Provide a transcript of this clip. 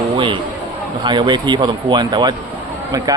ย ห่างจากเวทีพอสมควร แต่ว่า มันใกล้